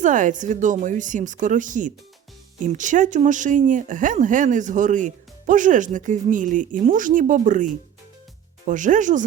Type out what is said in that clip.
Заєць, відомий усім скорохід. І мчать у машині ген-ген із гори, пожежники вмілі і мужні бобри. Пожежу.